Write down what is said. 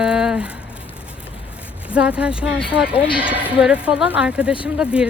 Zaten şu an saat 10.30 suları falan, arkadaşım da bir.